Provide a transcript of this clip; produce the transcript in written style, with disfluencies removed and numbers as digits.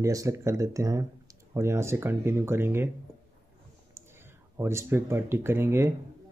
India select कर देते हैं और यहाँ से कंटिन्यू करेंगे और इस पर एक बार टिक करेंगे।